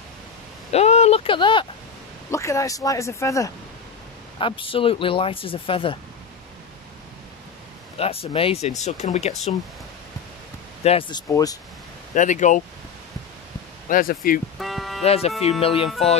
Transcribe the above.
Oh, look at that. Look at that, it's light as a feather. Absolutely light as a feather. That's amazing. So can we get some? There's the spores. There they go. There's a few. There's a few million for